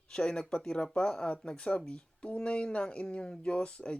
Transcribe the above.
Siya ay nagpatira pa at nagsabi, "Tunay na ang inyong Diyos ay